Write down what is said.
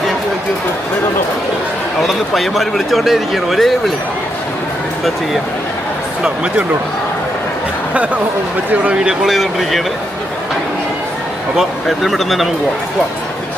അവിടെ നിന്ന് പയ്യന്മാർ വിളിച്ചോണ്ടേ ഇരിക്കുകയാണ്, ഒരേ വിളി. എന്താ ചെയ്യുക? ഉണ്ടോ ഉമ്മച്ചി ഉണ്ടോ ഇവിടെ? ഉമ്മച്ചി ഇവിടെ വീഡിയോ കോൾ ചെയ്തുകൊണ്ടിരിക്കുകയാണ്. അപ്പോൾ എത്രയും പെട്ടെന്ന് തന്നെ നമുക്ക് പോവാം. പോവാം.